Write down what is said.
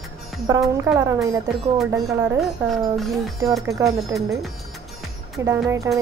Brown കളറാണ്, അതിനകത്തൊരു golden colour guilt വർക്കൊക്കെ വന്നിട്ടുണ്ട്. ഇടാനായിട്ടാണ്.